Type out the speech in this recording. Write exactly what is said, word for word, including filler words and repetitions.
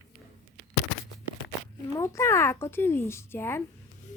No tak, oczywiście.